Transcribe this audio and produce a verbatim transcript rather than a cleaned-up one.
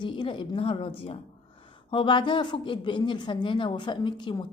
إلى ابنها الرضيع. وبعدها فوجئت بأن الفنانة وفاء مكي.